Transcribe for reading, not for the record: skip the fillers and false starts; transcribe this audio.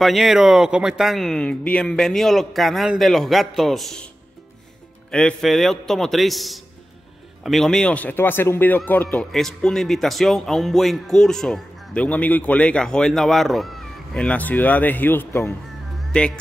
Compañeros, ¿cómo están? Bienvenidos al canal de los gatos, FD Automotriz. Amigos míos, esto va a ser un video corto. Es una invitación a un buen curso de un amigo y colega, Joel Navarro, en la ciudad de Houston, Texas.